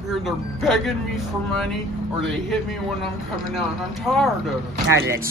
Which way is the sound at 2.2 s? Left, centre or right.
Centre.